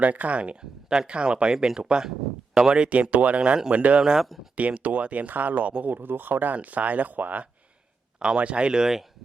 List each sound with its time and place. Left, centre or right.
0.0 s speech: right
0.6 s speech: centre; by 7.4 s right
8.4 s speech: right; by 9.0 s centre